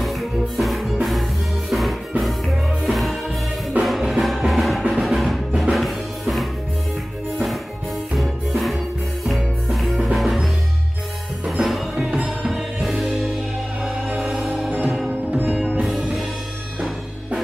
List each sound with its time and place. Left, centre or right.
0.0 s music: centre
8.2 s music: centre
15.0 s sitar: right
15.8 s music: centre